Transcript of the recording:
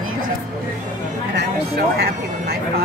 And I was so happy when my father.